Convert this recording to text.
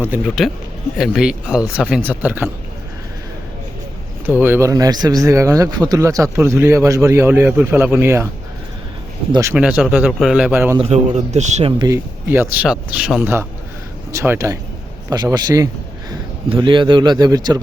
রুটে এমভি আল সাফিন সাত্তার খান। তো এবারে নাইট সার্ভিস দেখা যাক। ফতুল্লা, চাঁদপুর, ধুলিয়া, বাঁশবাড়িয়া, অলিয়াপুর, ফেলাবুনিয়া, দশমিনা, চরকা, চরকরালয়, পায়রাবন্দর খবর উদ্দেশ্যে এমভি ইয়াত 7 সন্ধ্যা 6টায়। পাশাপাশি ধুলিয়া, দেউলা, দেবীরচর।